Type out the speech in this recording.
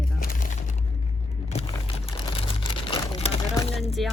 뭐가 들었는지.